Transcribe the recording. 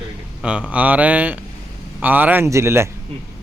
ആ, 6 6 5-ലല്ലേ?